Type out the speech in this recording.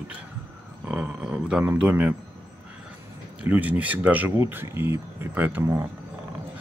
В данном доме люди не всегда живут, и поэтому.